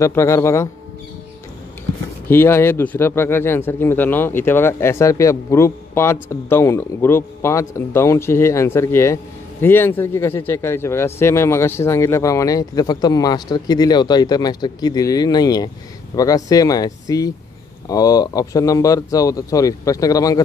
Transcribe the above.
प्रकार बघा, ही आहे दुसऱ्या प्रकारची आन्सर की मित्रांनो. इथे बघा, SRPF group 5 Daund, group 5 दौंडची ही आन्सर की आहे. ही आन्सर की कशी चेक करायची बघा, सेम आहे मगाशी सांगितल्याप्रमाणे. तिथे फक्त मास्टर की दिल्या होता, इथं मास्टर की दिलेली नाही आहे. बघा, सेम आहे. C option number 14, sorry, प्रश्न क्रमांक.